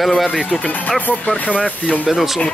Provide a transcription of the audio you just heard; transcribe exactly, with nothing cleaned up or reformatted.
Bellewaerde heeft ook een aquapark gemaakt die inmiddels.